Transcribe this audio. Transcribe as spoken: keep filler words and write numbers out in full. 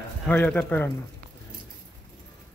No, ya está esperando.